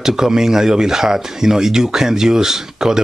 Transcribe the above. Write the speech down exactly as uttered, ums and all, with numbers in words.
To come in a little bit hot. You know, you can't use cut the